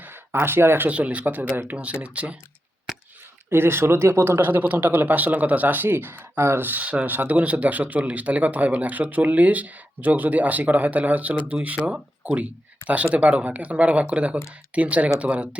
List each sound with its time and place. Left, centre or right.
0.0 s a sound: right
0.9 s speech: right
3.5 s speech: right
4.4 s speech: right
6.7 s speech: right